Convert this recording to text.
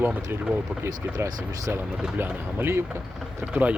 Кілометрів Львова по Київській трасі між селами Дубляни Гамаліївка. Трактора є.